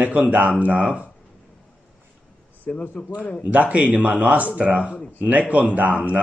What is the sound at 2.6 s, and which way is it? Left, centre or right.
Speech, left.